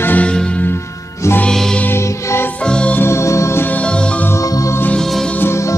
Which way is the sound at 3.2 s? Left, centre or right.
Left.